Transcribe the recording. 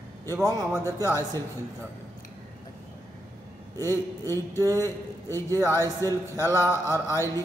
এবং আমাদেরকে আইএসএল খেলতে হবে। এই যে আইএসএল খেলা আর I league.